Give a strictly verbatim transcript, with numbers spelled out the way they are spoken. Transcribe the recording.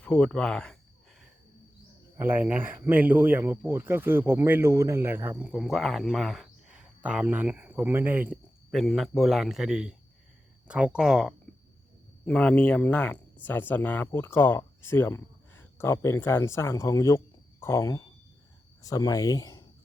พูดว่า อะไรนะ ไม่รู้อย่ามาพูดก็คือผมไม่รู้นั่นแหละครับ ผมก็อ่านมา ตามนั้น ผมไม่ได้เป็นนักโบราณคดี เขาก็ มามีอำนาจศาสนาพุทธก็เสื่อม ก็เป็นการสร้างของยุคของ สมัย